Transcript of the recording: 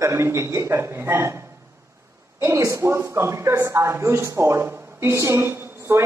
करने के लिए करते हैं। In schools computers are used for teaching, showing।